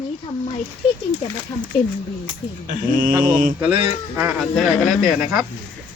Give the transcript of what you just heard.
นี้ทำไมที่จริงจะมาทำ MV เพลง ครับผมก็เลยยังไงก็แล้วแต่นะครับ